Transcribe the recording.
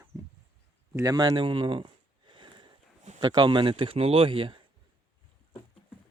Для мене воно така в мене технологія.